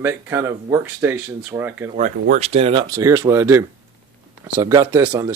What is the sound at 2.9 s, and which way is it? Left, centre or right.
Speech, centre.